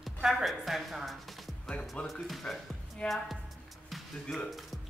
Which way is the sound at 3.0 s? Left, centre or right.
Centre.